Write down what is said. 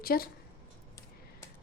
Picture.